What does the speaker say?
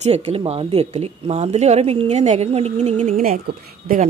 വെക്കൽ, മാന്തി വെക്കൽ. മാന്തൽ പറയുമ്പോൾ ഇങ്ങനെ നഖം കൊണ്ട് ഇങ്ങനെ ഇങ്ങനെ ഇങ്ങനെ ആക്കും. ഇത്.